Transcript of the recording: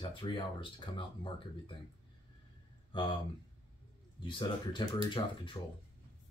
Have 3 hours to come out and mark everything. You set up your temporary traffic control.